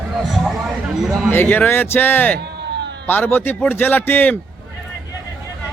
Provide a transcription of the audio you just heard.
এগিয়ে রয়েছে পার্বতীপুর জেলা টিম।